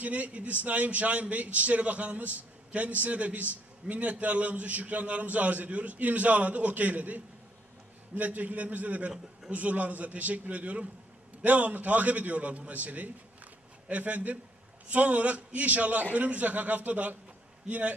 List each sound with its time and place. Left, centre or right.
0.0 s a man's voice: right
8.2 s a man's voice: right